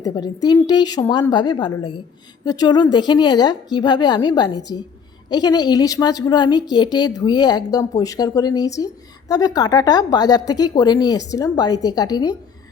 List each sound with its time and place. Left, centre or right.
0.0 s speech: centre